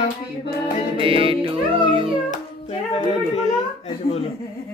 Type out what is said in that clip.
Day to you. ऐसे बोलो।